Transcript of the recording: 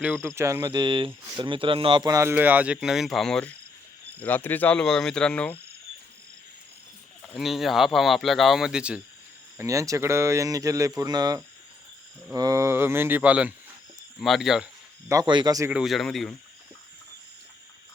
आपल्या यूट्यूब चॅनलमध्ये. तर मित्रांनो, आपण आलेलो आहे आज एक नवीन फार्मवर. रात्री चालू बघा मित्रांनो. आणि हा फार्म आपल्या गावामध्येच आहे आणि यांच्याकडं यांनी केलं आहे पूर्ण मेंढी पालन माडग्याळ. दाखवा एक असं इकडे उजाडमध्ये घेऊन.